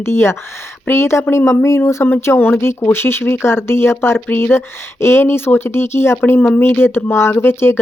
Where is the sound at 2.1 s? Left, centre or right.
Left.